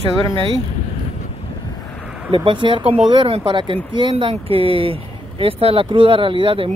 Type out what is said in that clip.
Se duerme ahí. Les voy a enseñar cómo duermen para que entiendan que esta es la cruda realidad de